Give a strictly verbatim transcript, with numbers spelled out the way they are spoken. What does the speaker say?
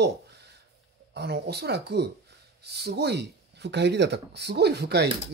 あの、おそらく、すごい深入りだった、すごい深い。